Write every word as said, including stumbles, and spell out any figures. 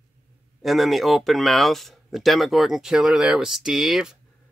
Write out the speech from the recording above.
And then the open mouth, the Demogorgon killer there with Steve.